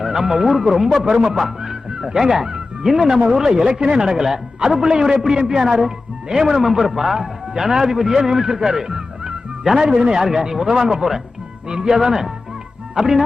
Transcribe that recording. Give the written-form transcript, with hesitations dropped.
நம்ம ஊருக்கு ரொம்ப பெருமைப்பா. ஏங்க, இன்னும் நம்ம ஊர்ல எலெக்ஷனே நடக்கல, அதுக்குள்ள இவர் எப்படி எம்பி ஆனாரு? நியமன மெம்பர்ப்பா, ஜனாதிபதியே நியமிச்சிருக்காரு. ஜனாதிபதினா யாருங்க? நீ உதவாங்க போற. நீ இந்தியா தானே? அப்படின்னா?